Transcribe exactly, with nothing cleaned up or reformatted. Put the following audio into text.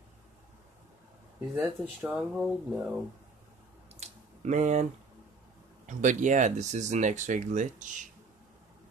Is that the stronghold? No. Man. But yeah, this is an X-ray glitch.